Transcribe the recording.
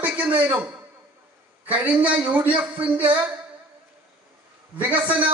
ക്കുന്നതിനും കഴിഞ്ഞ UDFന്റെ വികസന.